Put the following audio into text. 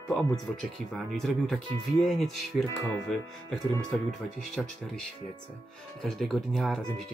Pomóc w oczekiwaniu i zrobił taki wieniec świerkowy, na którym ustawił 24 świece. I każdego dnia razem z